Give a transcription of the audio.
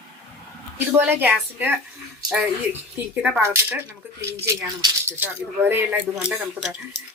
ഇതുപോലെ ഗ്യാസിന്റെ ഈ തിരിക്കുന്ന ഭാഗത്തൊക്കെ നമുക്ക് ക്ലീൻ ചെയ്യാൻ നമുക്ക് പറ്റും കേട്ടോ. ഇതുപോലെയുള്ള ഇതുകൊണ്ട് നമുക്ക്.